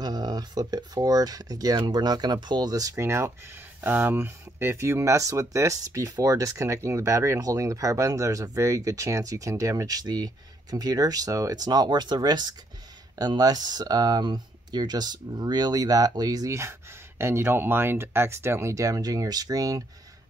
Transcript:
Flip it forward. Again, we're not going to pull the screen out. If you mess with this before disconnecting the battery and holding the power button, there's a very good chance you can damage the computer. So it's not worth the risk unless you're just really that lazy and you don't mind accidentally damaging your screen.